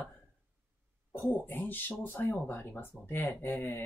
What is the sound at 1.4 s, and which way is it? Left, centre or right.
Speech, left.